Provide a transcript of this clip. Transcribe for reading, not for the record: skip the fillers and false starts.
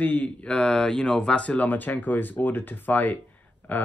You know, Vasyl Lomachenko is ordered to fight